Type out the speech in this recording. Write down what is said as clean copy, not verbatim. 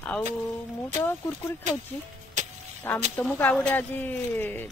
ଆଉ ମୁଁ ତ କୁରକୁରି ଖାଉଛି। ତୁମକୁ ଆଉ ଗୋଟେ ଆଜି।